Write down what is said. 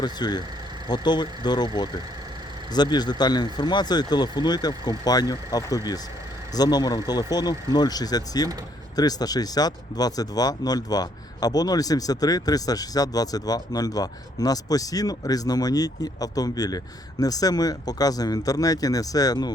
Працює, готовий до роботи. За більш детальною інформацією телефонуйте в компанію «Автобіз» за номером телефону 067 360 22 02 або 073 360 22 02. У нас постійно різноманітні автомобілі. Не все ми показуємо в інтернеті, не все, ну.